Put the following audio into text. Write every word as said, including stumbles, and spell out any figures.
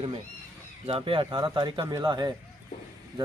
में, जहाँ पे अठारह तारीख का मेला है।